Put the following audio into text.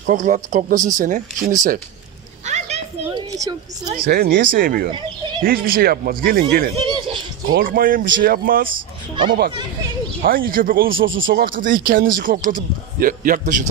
Koklat, koklasın seni. Şimdi sev. Ay, çok güzel. Sen niye sevmiyorsun? Hiçbir şey yapmaz. Gelin gelin. Korkmayın, bir şey yapmaz. Ama bak, hangi köpek olursa olsun sokakta da ilk kendinizi koklatıp yaklaşın.